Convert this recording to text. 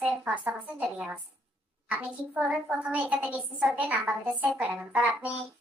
WhatsApp আছে, Telegram আছে। আপনি কি করবেন, প্রথমে এখান থেকে স্ক্রিনশট দিয়ে নাম্বার দুটো সেভ করে নেবেন, কারণ আপনি